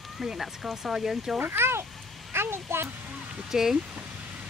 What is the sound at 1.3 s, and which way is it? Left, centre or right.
A child's voice, right.